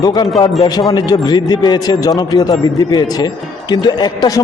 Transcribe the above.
দোকানপাট, ব্যবসা বাণিজ্য বৃদ্ধি পেয়েছে, জনপ্রিয়তা বৃদ্ধি পেয়েছে, কিন্তু একটা।